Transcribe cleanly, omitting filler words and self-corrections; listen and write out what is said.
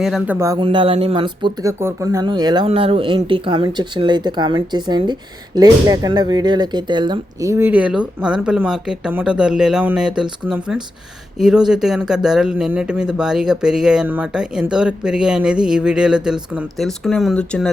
మీరంతా బాగుండాలని మనస్ఫూర్తిగా కోరుకుంటున్నాను. ఎలా ఉన్నారు ఏంటి కామెంట్ సెక్షన్లో అయితే కామెంట్ చేసేయండి. లేట్ లేకుండా వీడియోలోకి అయితే వెళ్దాం. ఈ వీడియోలో మదనపల్లి మార్కెట్ టమాటా ధరలు ఎలా ఉన్నాయో తెలుసుకుందాం ఫ్రెండ్స్. ఈ రోజు అయితే కనుక ధరలు నిన్నటి మీద భారీగా పెరిగాయి అన్నమాట. ఎంతవరకు పెరిగాయి అనేది ఈ వీడియోలో తెలుసుకుందాం. తెలుసుకునే ముందు చిన్న